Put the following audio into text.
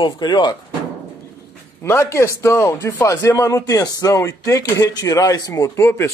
Novo, Carioca. Na questão de fazer manutenção e ter que retirar esse motor, pessoal.